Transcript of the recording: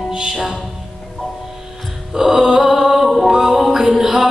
Shout. Oh, broken heart.